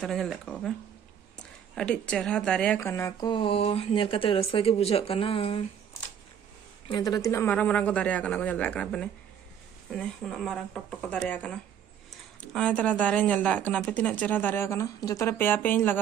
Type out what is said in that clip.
ᱧᱮᱞ ᱞᱮᱫ ᱠᱚᱣᱟ ᱯᱮ, ᱟᱹᱰᱤ ᱪᱮᱦᱨᱟ ᱫᱟᱨᱮ ᱟᱠᱟᱱᱟ ᱠᱚ, ᱧᱮᱞ ᱠᱟᱛᱮ ᱨᱟᱹᱥᱠᱟᱹ ᱜᱮ ᱵᱩᱡᱷᱟᱹᱜ ᱠᱟᱱᱟ᱾ ᱧᱮᱞ ᱛᱚᱨᱟ ᱛᱤᱱᱟᱹᱜ ᱢᱟᱨᱟᱝ ᱢᱟᱨᱟᱝ ᱠᱚ ᱫᱟᱨᱮ ᱟᱠᱟᱱᱟ ᱠᱚ, ᱧᱮᱞ ᱫᱟᱲᱮᱭᱟᱜ ᱠᱟᱱᱟ ᱯᱮ ᱱᱮ᱾ ᱢᱟᱱᱮ ᱩᱱᱟᱹᱜ ᱢᱟᱨᱟᱝ ᱴᱚᱠ ᱴᱚᱠ ᱠᱚ ᱫᱟᱨᱮ ᱟᱠᱟᱱᱟ᱾ ᱟᱨ ᱛᱟᱨᱟ ᱫᱟᱨᱮ ᱧᱮᱞ ᱫᱟᱲᱮᱭᱟᱜ ᱠᱟᱱᱟ ᱯᱮ, ᱛᱤᱱᱟᱹᱜ ᱪᱮᱦᱨᱟ ᱫᱟᱨᱮ ᱟᱠᱟᱱᱟ᱾ ᱡᱚᱛᱚ ᱨᱮ ᱯᱮᱭᱟ ᱯᱮᱭᱟᱧ ᱞᱟᱜᱟᱣ᱾